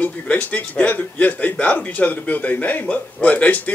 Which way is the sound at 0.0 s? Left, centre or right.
Left.